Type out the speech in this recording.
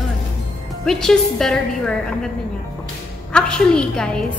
Witches Better Beware. Ang ganda niya. Actually, guys,